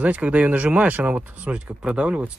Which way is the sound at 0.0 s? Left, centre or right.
Centre.